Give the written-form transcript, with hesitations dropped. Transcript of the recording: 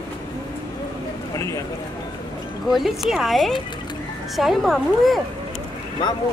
गोलू जी आए, शायद मामू है। मामू।